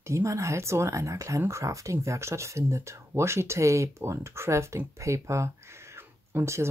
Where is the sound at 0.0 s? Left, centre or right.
Right.